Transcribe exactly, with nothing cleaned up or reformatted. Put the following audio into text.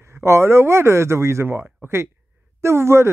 Oh, the weather is the reason why. Okay, the weather.